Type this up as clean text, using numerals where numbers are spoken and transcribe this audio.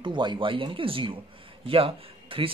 y, y यानी कि 0, या 3।